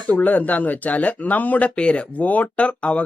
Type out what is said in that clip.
ഉള്ളത് എന്താന്ന് വെച്ചാൽ നമ്മുടെ പേര് വോട്ടർ.